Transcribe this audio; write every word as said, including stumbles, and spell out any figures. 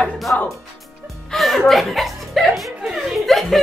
No.